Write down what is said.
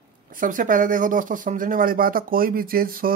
सबसे पहले देखो दोस्तों, समझने वाली बात है, कोई भी चीज 100